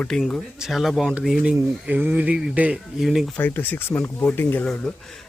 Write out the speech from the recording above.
Boating చాలా బాగుంటుంది. Evening every day evening 5 to 6 మనకు బోటింగ్ అలౌడ్.